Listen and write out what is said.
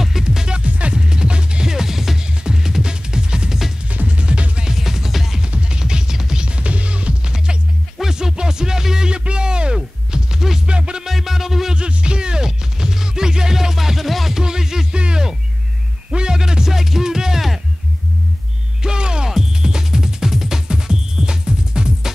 Whistle bossy, let me hear you blow. Respect for the main man on the wheels of steel. DJ Lomax and Hardcore is his deal. We are gonna take you there. Come on.